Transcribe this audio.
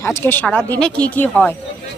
আজকে সারাদিনে কি কি হয়।